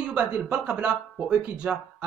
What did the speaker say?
يبهدل بلقبلة وأوكيجا.